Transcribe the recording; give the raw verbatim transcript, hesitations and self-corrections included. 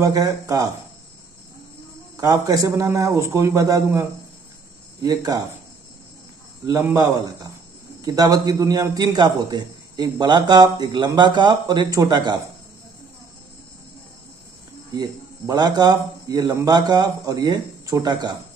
है काफ। काफ कैसे बनाना है उसको भी बता दूंगा। ये काफ, लंबा वाला काफ। किताबत की दुनिया में तीन काफ होते हैं, एक बड़ा काफ, एक लंबा काफ और एक छोटा काफ। ये बड़ा काफ, ये लंबा काफ और ये छोटा काफ।